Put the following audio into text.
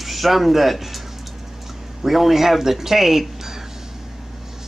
Some that we only have the tape.